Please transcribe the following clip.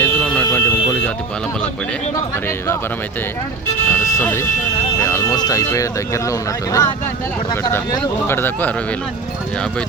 సైజులో ఉన్నటువంటి ఒంగోలు జాతి పాలపల్ల పడే మరి వ్యాపారం అయితే నడుస్తుంది. మరి ఆల్మోస్ట్ అయిపోయే దగ్గరలో ఉన్నట్టుంది. ఒకటి తక్కువ 60,000, 50.